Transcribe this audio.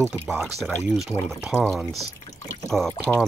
Filter box that I used one of the pond.